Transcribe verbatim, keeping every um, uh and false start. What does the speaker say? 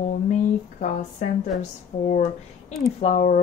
Make uh, centers for any flower.